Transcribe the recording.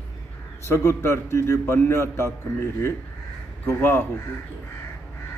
سگوں دھرتی دے بنھیاں تک میرے گواہ ہووو گے۔